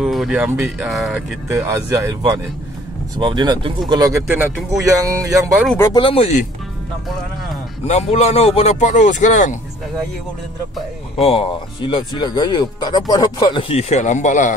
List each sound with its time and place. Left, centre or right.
0.0 s speech: centre
1.5 s speech: centre
5.9 s speech: left
7.8 s speech: left
11.1 s speech: left